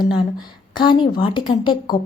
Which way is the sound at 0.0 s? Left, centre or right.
Centre.